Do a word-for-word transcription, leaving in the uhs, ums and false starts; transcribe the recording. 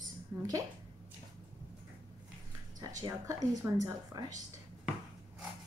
Okay. So actually I'll cut these ones out first.